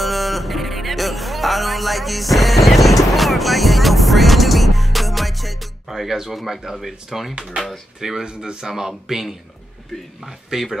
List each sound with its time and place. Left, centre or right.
0.0 s music: centre
5.9 s speech: centre